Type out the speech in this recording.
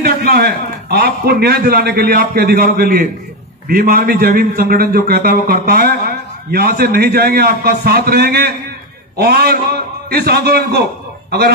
डटना है आपको न्याय दिलाने के लिए, आपके अधिकारों के लिए। भीम आर्मी जय भीम संगठन जो कहता है वो करता है। यहां से नहीं जाएंगे, आपका साथ रहेंगे। और इस आंदोलन को अगर।